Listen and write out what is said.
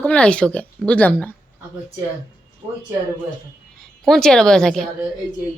এরকম লাগছো কে? বুঝলাম না। আবার চেয়ার, ওই চেয়ারে বসে থাকে। কোন চেয়ারে বসে থাকে? চেয়ারে, এই যে।